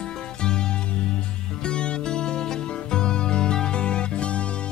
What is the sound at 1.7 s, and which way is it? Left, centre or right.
Music, left.